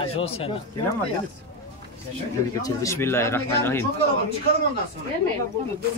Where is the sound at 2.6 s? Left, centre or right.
Centre.